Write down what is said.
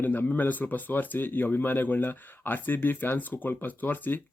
ನಮ್ಮ ಮೇಲೆ ಸ್ವಲ್ಪ ತೋರಿಸಿ, ಈ ಅಭಿಮಾನಿಗಳನ್ನ, RCB ಫ್ಯಾನ್ಸ್ಗೂ ಸ್ವಲ್ಪ ತೋರಿಸಿ.